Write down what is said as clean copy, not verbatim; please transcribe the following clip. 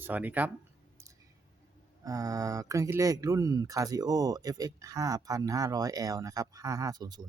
สวัสดีครับ เครื่องคิดเลขรุ่น Casio FX 5500L นะครับ5500